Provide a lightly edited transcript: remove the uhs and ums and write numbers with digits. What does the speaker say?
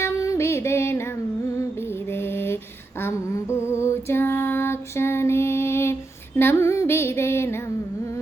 ನಂಬಿದೆ ನಂಬಿದೆ ಅಂಬುಜಾಕ್ಷನೇ, ನಂಬಿದೆ.